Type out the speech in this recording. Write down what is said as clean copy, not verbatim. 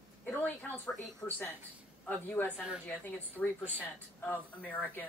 It only accounts for 8% of U.S. energy. I think it's 3% of American.